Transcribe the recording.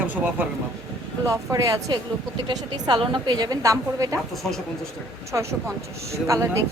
সব অফারের মাল। এগুলো অফারে আছে, এগুলো প্রত্যেকটার সাথেই সালোনা পেয়ে যাবেন। দাম পড়বে এটা মাত্র 650 টাকা। 650। কালার দেখি।